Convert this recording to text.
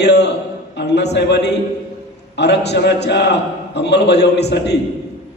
अण्णासाहेबांनी आरक्षणाच्या अंमलबजावणीसाठी.